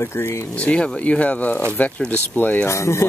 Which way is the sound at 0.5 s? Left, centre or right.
Left.